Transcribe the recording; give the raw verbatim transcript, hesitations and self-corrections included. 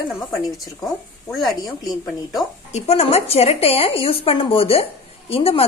நம்ம பண்ணி வச்சிருக்கோம். உள்ளடியும் க்ளீன் பண்ணிட்டோம். இப்போ நம்ம சிரட்டைய யூஸ் பண்ணும்போது இந்த மாதிரி.